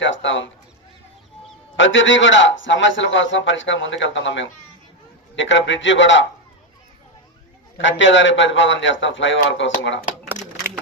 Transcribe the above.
చేస్తా ఉంది. ప్రతిదీ కూడా సమస్యల కోసం పరిష్కారం ముందుకెళ్తున్నాం మేము. ఇక్కడ బ్రిడ్జి కూడా కట్టేదాన్ని ప్రతిపాదన చేస్తాం, ఫ్లైఓవర్ కోసం కూడా.